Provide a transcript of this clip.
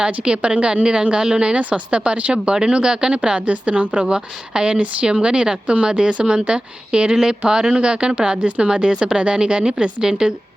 రాజకీయ పరంగా అన్ని రంగాల్లోనైనా స్వస్థపరచబడునుగాకని ప్రార్థిస్తున్నాం ప్రభా. అయా నిశ్చయంగా నీ రక్తం మా దేశమంతా ఏరులై పారునుగాకని ప్రార్థిస్తున్నాం. మా దేశ ప్రధాని గారిని, ప్రెసిడెంట్.